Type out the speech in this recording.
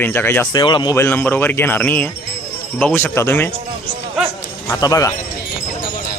त्यांच्या काही जास्त एवढा मोबाईल नंबर वगैरे घेणार नाही आहे. बघू शकता तुम्ही. आता बघा.